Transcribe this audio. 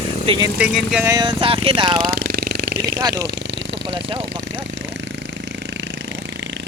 Tingin-tingin ka ngayon sa akin ah. Delikado. Dito pala siya umakyat. Oh. Oh.